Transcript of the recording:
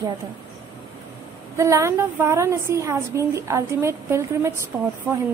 Together. The land of Varanasi has been the ultimate pilgrimage spot for